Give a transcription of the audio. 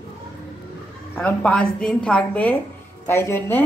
এখন 5 দিন থাকবে, তাই জন্যে।